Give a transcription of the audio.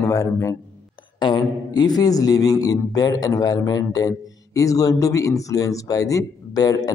Environment. And if he is living in bad environment, then he is going to be influenced by the bad.